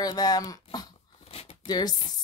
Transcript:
Them. There's